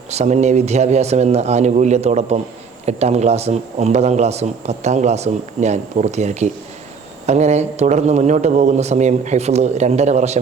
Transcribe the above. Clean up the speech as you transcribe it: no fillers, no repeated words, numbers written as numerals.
സമന്വയ വിദ്യാഭ്യാസമെന്ന ആനുകൂല്യത്തോടൊപ്പം 8ാം ക്ലാസ്സും 9ാം ക്ലാസ്സും 10ാം ക്ലാസ്സും ഞാൻ പൂർത്തിയാക്കി. അങ്ങനെ തുടർന്ന് മുന്നോട്ട് പോകുന്ന സമയം ഹിഫ്ള് 2.5 വർഷം.